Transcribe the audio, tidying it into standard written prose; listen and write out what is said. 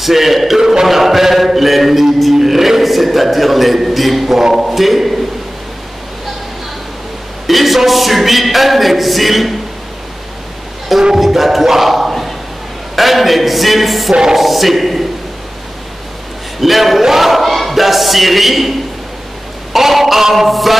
C'est eux qu'on appelle les Nédirés, c'est-à-dire les déportés. Ils ont subi un exil obligatoire, un exil forcé. Les rois d'Assyrie ont envahi.